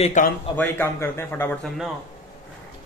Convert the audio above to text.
अब एक काम करते हैं फटाफट से हम ना।